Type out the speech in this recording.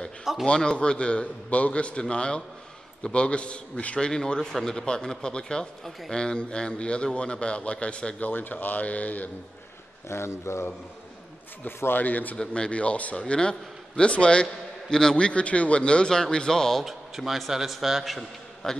Okay. One over the bogus denial, the bogus restraining order from the Department of Public Health. Okay. And the other one about, like I said, going to IA and the Friday incident maybe also, you know? This way, in a week or two, when those aren't resolved to my satisfaction, I can